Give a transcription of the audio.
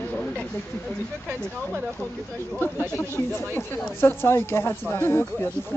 Also ich will kein Trauma davon getragen. So Zeug, gell, hat sie da vorgeführt.